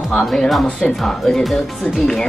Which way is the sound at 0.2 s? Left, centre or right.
Centre.